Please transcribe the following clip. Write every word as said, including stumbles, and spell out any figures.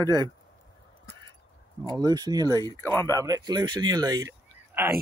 Do. I'll loosen your lead. Come on, Bablix, loosen your lead. Hey.